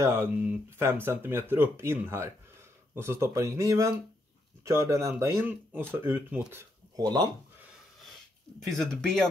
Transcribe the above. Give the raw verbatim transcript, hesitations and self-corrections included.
fem centimeter upp in här. Och så stoppar in kniven, kör den ända in och så ut mot hålan. Det finns ett ben.